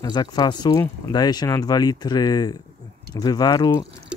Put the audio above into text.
Zakwasu daje się na 2 litry wywaru.